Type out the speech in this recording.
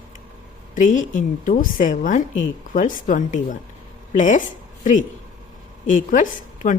3 into 7 equals 21 plus 3 equals 20.